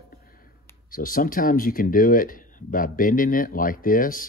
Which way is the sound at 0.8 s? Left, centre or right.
Left.